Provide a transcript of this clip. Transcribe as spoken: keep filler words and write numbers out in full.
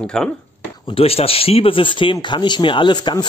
Kann. Und durch das Schiebesystem kann ich mir alles ganz